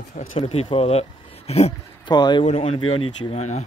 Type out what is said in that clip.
A ton of people that probably wouldn't want to be on YouTube right now.